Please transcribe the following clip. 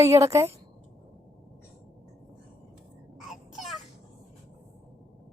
ഈയിടക്കെ.